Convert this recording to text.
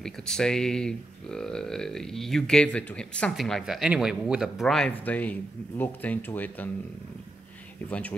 We could say you gave it to him, something like that. Anyway, with a bribe, they looked into it and eventually.